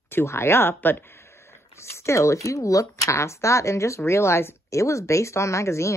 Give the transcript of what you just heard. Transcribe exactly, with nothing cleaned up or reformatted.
too high up, but still, if you look past that and just realize it was based on magazine.